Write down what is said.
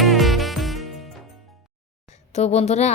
তো বন্ধুরা,